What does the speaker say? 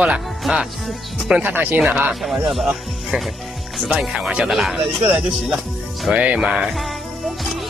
了啊，不能太贪心了哈。开玩笑的啊，知道你开玩笑的啦。一个人就行了。对嘛。